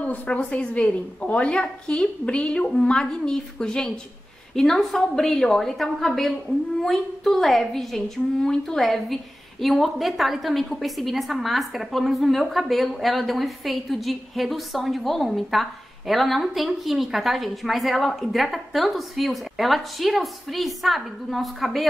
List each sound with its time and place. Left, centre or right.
0.0 s a woman's voice: left; by 21.8 s centre